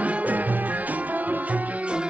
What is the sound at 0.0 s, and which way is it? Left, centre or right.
Music, right.